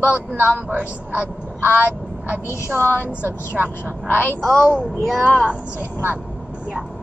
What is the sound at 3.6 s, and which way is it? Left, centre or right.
Speech, right.